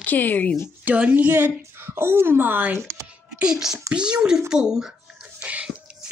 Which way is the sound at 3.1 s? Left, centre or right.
Centre.